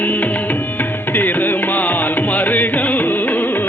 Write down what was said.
Thirumal Marugan.